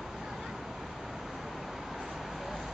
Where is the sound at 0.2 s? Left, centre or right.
Centre.